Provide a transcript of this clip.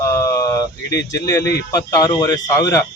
ಇಡೀ ಜಿಲ್ಲೆಯಲ್ಲಿ 26,500.